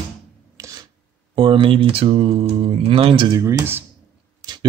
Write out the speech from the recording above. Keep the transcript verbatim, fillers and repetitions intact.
or maybe to ninety degrees. You